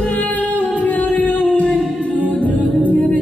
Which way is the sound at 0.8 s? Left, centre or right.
Left.